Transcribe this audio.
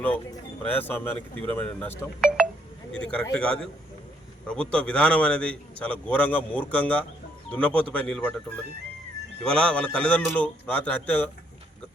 ప్రజాస్వామ్యానికి తీవ్రమైన నష్టం. ఇది కరెక్ట్ కాదు. ప్రభుత్వ విధానం అనేది చాలా ఘోరంగా, మూర్ఖంగా దున్నపోతుపై నిలబడ్డట్టున్నది. ఇవాళ వాళ్ళ తల్లిదండ్రులు రాత్రి హత్య.